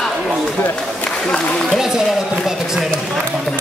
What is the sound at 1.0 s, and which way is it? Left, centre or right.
Speech, centre.